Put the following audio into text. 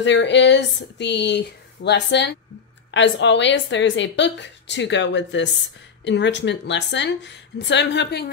There is the lesson. As always, there is a book to go with this enrichment lesson. And so I'm hoping